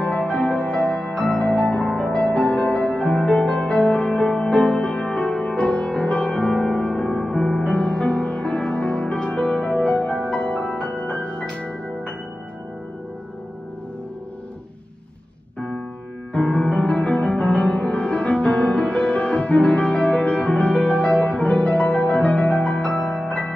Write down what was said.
(no speech)